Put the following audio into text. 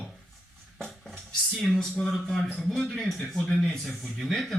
Синус квадрат альфа буде дорівнювати одиниця поділити.